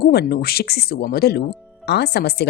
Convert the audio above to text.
ಮಗುವನ್ನು ಶಿಕ್ಷಿಸುವ ಮೊದಲು ಆ ಸಮಸ್ಯೆಗಳ.